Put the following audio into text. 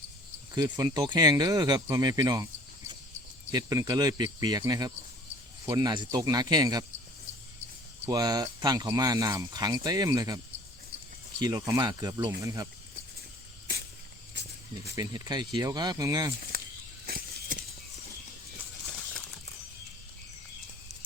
คือฝนตกแห้งเด้อครับพ่อแม่พี่น้อง เห็ดเป็นก็เลยเปียกๆนะครับ ฝนน่าสิตกหนักแห้งครับ เพราะว่าทางเขามาน้ำขังเต็มเลยครับ ขี่รถเขามาเกือบล่มกันครับ นี่ก็เป็นเห็ดไข่เขียวครับงามๆ